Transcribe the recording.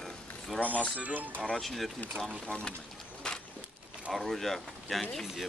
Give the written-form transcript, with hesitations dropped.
Զորամասերում առաջին հերթին ծանոթանում ենք առօրյա կյանքին եւ